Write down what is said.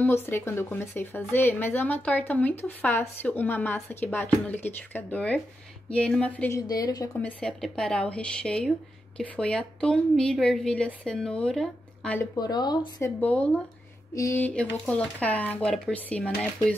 Não mostrei quando eu comecei a fazer, mas é uma torta muito fácil, uma massa que bate no liquidificador. E aí numa frigideira eu já comecei a preparar o recheio, que foi atum, milho, ervilha, cenoura, alho poró, cebola. E eu vou colocar agora por cima, né? Pus